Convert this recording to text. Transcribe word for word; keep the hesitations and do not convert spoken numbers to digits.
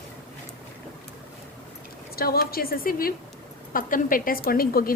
Stove off చేసేసి ఇవి పక్కన పెట్టేసుకోండి. ఇంకో.